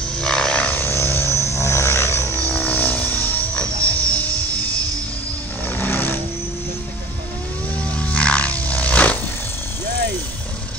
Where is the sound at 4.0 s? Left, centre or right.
Right.